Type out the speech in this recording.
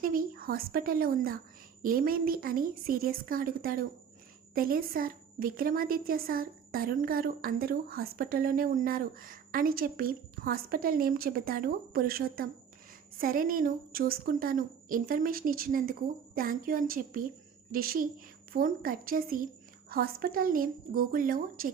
వైష్ణవి హాస్పిటల్లో ఉందా, ఏమైంది అని సీరియస్గా అడుగుతాడు. తెలియదు సార్, విక్రమాదిత్య సార్, తరుణ్ గారు అందరూ హాస్పిటల్లోనే ఉన్నారు అని చెప్పి హాస్పిటల్ నేమ్ చెబుతాడు పురుషోత్తం. సరే నేను చూసుకుంటాను, ఇన్ఫర్మేషన్ ఇచ్చినందుకు thank you అని చెప్పి రిషి ఫోన్ కట్ చేసి హాస్పిటల్ నేమ్ గూగుల్లో చెక్.